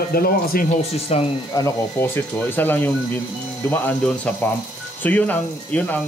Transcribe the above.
Dalawa kasi yung hoses ng ano ko, faucet ko. Isa lang yung dumaan doon sa pump. So yun ang